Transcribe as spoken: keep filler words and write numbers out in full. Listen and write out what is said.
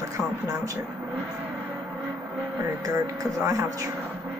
I can't pronounce it very good because I have